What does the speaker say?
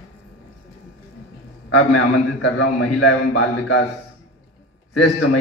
अब मैं आमंत्रित कर रहा हूं महिला एवं बाल विकास श्रेष्ठ।